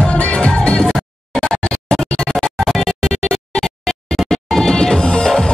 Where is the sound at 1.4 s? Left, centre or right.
Left.